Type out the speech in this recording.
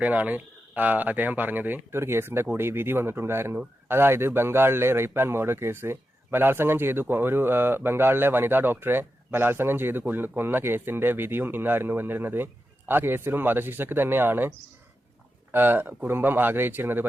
എന്നാണ് അദ്ദേഹം പറഞ്ഞത്. ഒരു കേസിന്റെ കൂടി വിധി വന്നിട്ടുണ്ടായിരുന്നു. അതായത് ബംഗാളിലെ rape and murder case, ബലാത്സംഗം ചെയ്ത് ഒരു ബംഗാളിലെ വനിതാ ഡോക്ടറെ ബലാത്സംഗം ചെയ്ത് കൊന്ന കേസിന്റെ വിധിയും ഇന്നായിരുന്നു വന്നിരുന്നത്. ആ കേസിലും വധശിക്ഷയ്ക്ക് തന്നെയാണ് കുടുംബം ആഗ്രഹിച്ചിരുന്നത്.